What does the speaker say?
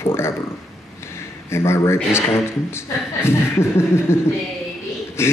Forever. Am I right, Ms. Constance? Maybe.